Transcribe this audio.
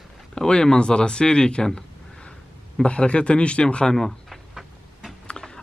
ئەوەیە مەنزەرە، سێری کەن، بەحرەکە تەنیشتی ئەم خانووە.